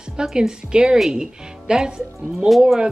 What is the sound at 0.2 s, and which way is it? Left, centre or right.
Speech, centre.